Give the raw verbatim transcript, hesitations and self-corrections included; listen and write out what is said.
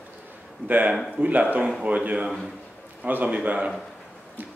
De úgy látom, hogy az, amivel